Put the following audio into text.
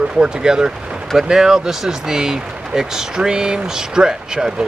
Report together. But now this is the Extreme Stretch, I believe.